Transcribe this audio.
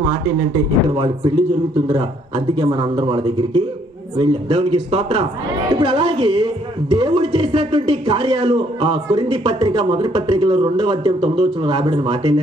మాట ఏంటంటే ఇక్కడ వాళ్ళు పెళ్లి జరుగుతుందిరా, అందుకే మన అందరం వాళ్ళ దగ్గరికి వెళ్ళాం. దేవునికి స్తోత్రం. ఇప్పుడు అలాగే దేవుడు చేసినటువంటి కార్యాలు ఆ కొరింథీ పత్రిక మొదటి పత్రికలో 2వ అధ్యాయం 9వ వచనంలో రాబడిన మాట ఏంటంటే.